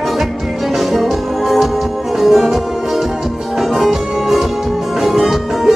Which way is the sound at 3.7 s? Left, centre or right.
Centre.